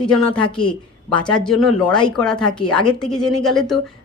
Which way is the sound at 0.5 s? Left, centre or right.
Centre.